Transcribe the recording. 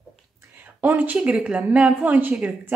12y ilə mənfi 12y.